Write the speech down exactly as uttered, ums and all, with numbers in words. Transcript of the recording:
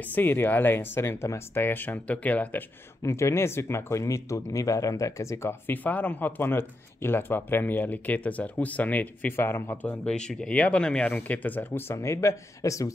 Széria elején szerintem ez teljesen tökéletes. Úgyhogy nézzük meg, hogy mit tud, mivel rendelkezik a FIFA háromszázhatvanöt, illetve a Premier League kétezer-huszonnégy, FIFA háromszázhatvanötben is ugye hiába nem járunk kétezer-huszonnégybe, ezt úgy.